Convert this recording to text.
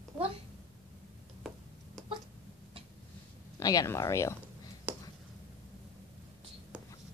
What? What? I got a Mario.